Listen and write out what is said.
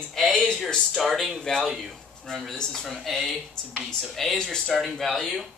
A is your starting value. Remember, this is from A to B. So A is your starting value.